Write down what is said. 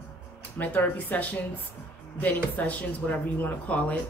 My therapy sessions, venting sessions, whatever you want to call it.